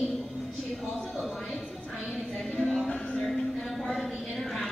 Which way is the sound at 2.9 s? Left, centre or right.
Left.